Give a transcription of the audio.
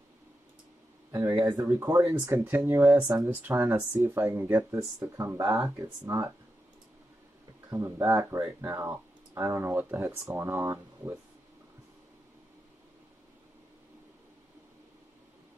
Anyway, guys, the recording's continuous. I'm just trying to see if I can get this to come back. It's not coming back right now. I don't know what the heck's going on with.